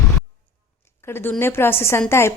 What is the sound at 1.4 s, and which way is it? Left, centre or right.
Speech, left.